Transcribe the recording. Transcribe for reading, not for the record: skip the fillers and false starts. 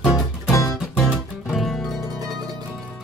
(no speech)